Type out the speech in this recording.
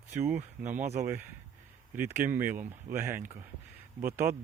Цю намазали рідким милом легенько, бо та.